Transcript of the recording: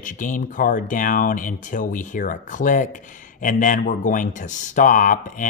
Game card down until we hear a click, and then we're going to stop.